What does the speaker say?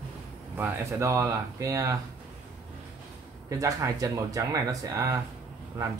Và em sẽ đo là cái jack hai chân màu trắng này nó sẽ làm.